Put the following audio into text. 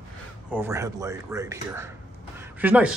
Overhead light right here, which is nice.